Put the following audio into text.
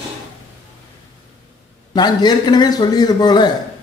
நான் ஏற்கனவே சொல்லியது போல